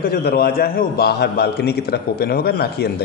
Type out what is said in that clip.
का जो दरवाज़ा है वो बाहर बालकनी की तरफ ओपन होगा, ना कि अंदर।